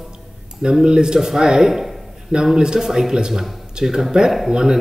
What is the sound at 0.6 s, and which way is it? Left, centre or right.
Speech, right.